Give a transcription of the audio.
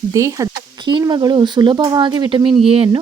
ದೇಹದ ಕಿಣ್ವಗಳು ಸುಲಭವಾಗಿ ವಿಟಮಿನ್ ಎ ಅನ್ನು.